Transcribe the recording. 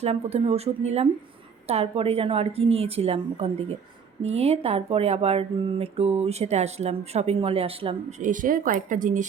প্রথমে ওষুধ নিলাম, তারপরে যেন আর কি নিয়েছিলাম ওখান থেকে নিয়ে, তারপরে আবার একটু ইসেতে আসলাম, শপিং মলে আসলাম, এসে কয়েকটা জিনিস।